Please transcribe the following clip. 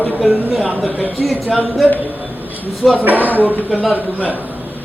ஓட்டுகள்னு அந்த கட்சியை சார்ந்த விசுவாசமான ஓட்டுக்கள்லாம் இருக்குமே.